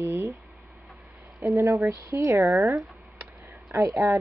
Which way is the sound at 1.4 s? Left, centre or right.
Right.